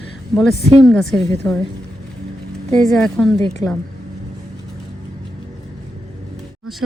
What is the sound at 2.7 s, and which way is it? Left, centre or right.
Speech, centre.